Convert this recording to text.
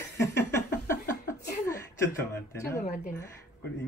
ちょっと待ってな。ちょっと待ってね。これ。